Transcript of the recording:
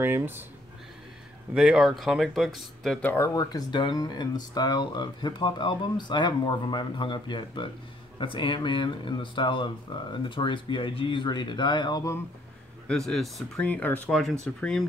Frames. They are comic books that the artwork is done in the style of hip-hop albums. I have more of them I haven't hung up yet, but that's Ant-Man in the style of Notorious B.I.G.'s Ready to Die album. This is Supreme or Squadron Supreme.